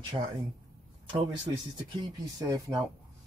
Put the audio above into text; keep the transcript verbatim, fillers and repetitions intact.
Chatting. Obviously, this is to keep you safe now.